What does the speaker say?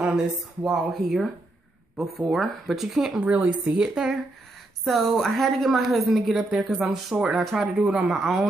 On this wall here before, but you can't really see it there. So I had to get my husband to get up there because I'm short and I tried to do it on my own.